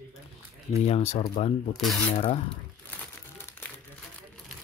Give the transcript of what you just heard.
Ini yang sorban putih merah.